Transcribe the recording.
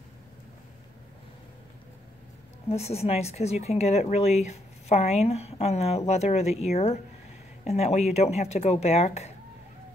This is nice because you can get it really fine on the leather of the ear, and that way you don't have to go back.